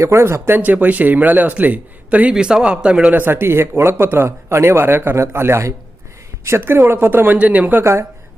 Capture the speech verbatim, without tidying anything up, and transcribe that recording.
एकोणीस हप्त्यांचे पैसे मिळाले असले तरीही विसावा हप्ता मिळवण्यासाठी हे ओळखपत्र अनिवार्य करण्यात आले आहे. शेतकरी ओळखपत्र म्हणजे नेमकं काय?